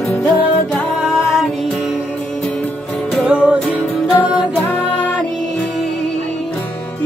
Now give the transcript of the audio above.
जिन्दगानी, यो जिन्दगानी।